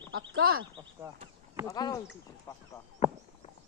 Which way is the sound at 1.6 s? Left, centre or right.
Centre.